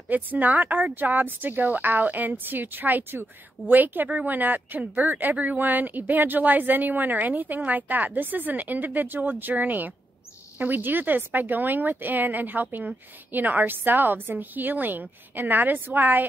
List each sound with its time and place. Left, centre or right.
0.1 s speech: right